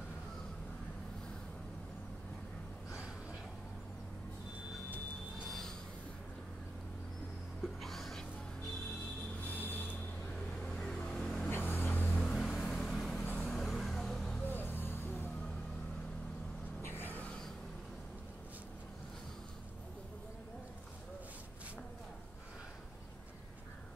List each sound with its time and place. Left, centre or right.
5.4 s vehicle: centre
7.6 s music: centre
9.4 s a sound: left
10.3 s vehicle: centre
11.5 s vehicle: left
12.2 s vehicle: centre
14.4 s music: left
16.8 s a sound: left